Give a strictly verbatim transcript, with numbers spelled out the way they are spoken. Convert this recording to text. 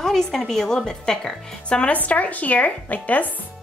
Body's gonna be a little bit thicker. So I'm gonna start here like this.